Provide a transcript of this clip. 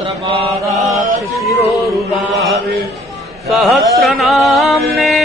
पादाक्षिशिरोरुबाहवे सहस्रनाम्ने।